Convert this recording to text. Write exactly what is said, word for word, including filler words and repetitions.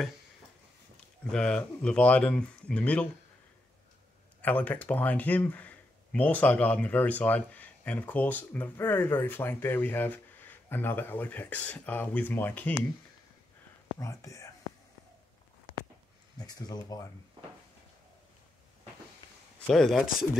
The Leviathan in the middle, Alopex behind him, Morrsarr Guard on the very side, and of course on the very, very flank there we have another Alopex uh, with my king right there next to the Leviathan. So that's the